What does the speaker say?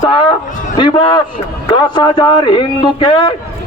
দিবস 10,000 হিন্দুকে।